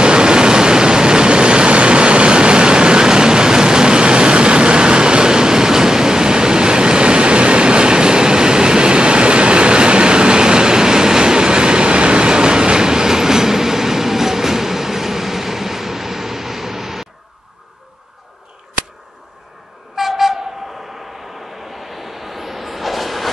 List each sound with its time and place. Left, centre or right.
0.0 s vehicle: right; by 17.1 s centre
20.0 s train: centre
21.8 s train: centre